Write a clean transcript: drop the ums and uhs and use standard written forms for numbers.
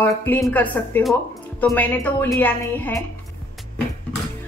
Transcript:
Clean कर सकते हो। तो मैंने तो वो लिया नहीं है।